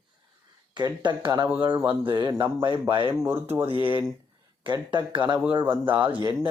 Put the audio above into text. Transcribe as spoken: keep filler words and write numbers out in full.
கெட்ட கனவுகள் வந்து நம்மை பயமுறுத்துவது ஏன்? கெட்ட கனவுகள் வந்தால் என்ன?